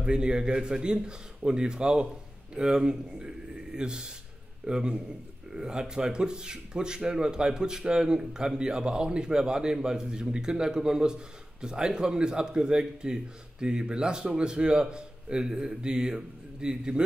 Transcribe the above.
Weniger Geld verdient und die Frau hat zwei Putzstellen oder drei Putzstellen, kann die aber auch nicht mehr wahrnehmen, weil sie sich um die Kinder kümmern muss. Das Einkommen ist abgesenkt, die Belastung ist höher, die